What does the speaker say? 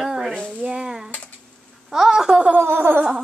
Ready? Yeah. Oh!